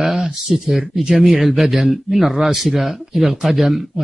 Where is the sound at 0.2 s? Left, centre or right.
Centre.